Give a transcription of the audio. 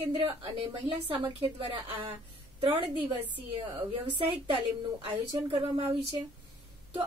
કેન્દ્ર અને મહિલા સામખ્ય દ્વારા આ 3 દિવસીય વ્યવસાયિક તાલીમનું આયોજન કરવામાં આવ્યું છે. તો